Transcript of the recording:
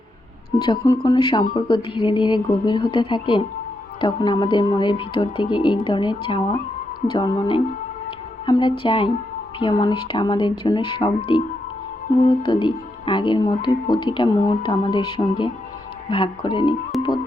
যখন কোনো সম্পর্ক ধীরে ধীরে গভীর হতে থাকে, তখন আমাদের মনের ভিতর থেকে এক ধরনের চাওয়া জন্ম নেয়। আমরা চাই প্রিয় মানুষটা আমাদের জন্য সব দিক গুরুত্ব দিক, আগের মতোই প্রতিটা মুহূর্ত আমাদের সঙ্গে ভাগ করে নিক।